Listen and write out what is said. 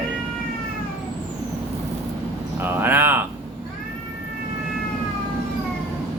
Oh, ano?